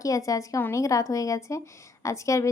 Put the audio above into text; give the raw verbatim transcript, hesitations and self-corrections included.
আছে, আজকে অনেক রাত হয়ে গেছে, আজকে আর।